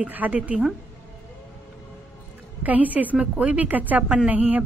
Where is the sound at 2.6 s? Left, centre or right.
Right.